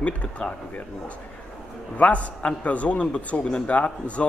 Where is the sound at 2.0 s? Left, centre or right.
Left.